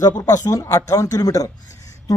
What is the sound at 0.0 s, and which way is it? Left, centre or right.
Speech, left.